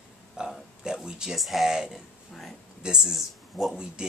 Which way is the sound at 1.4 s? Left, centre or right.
Centre.